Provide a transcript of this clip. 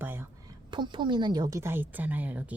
봐요. 폼폼이는 여기 다 있잖아요. 여기.